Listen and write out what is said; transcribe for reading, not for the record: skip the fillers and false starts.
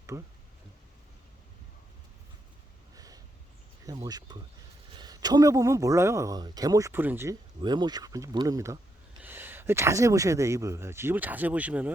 개모시풀. 처음에 보면 몰라요. 개모시풀인지 외모시풀인지 모릅니다. 자세히 보셔야 돼요, 잎을. 잎을 자세히 보시면은.